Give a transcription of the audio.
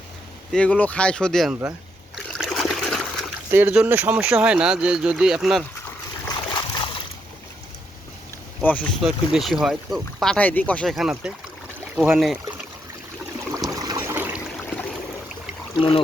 তো এগুলো খায় সৌদিয়ানরা। তো এর জন্য সমস্যা হয় না যে যদি আপনার অসুস্থ একটু বেশি হয় তো পাঠাই দিই কসাইখানাতে, ওখানে মনে।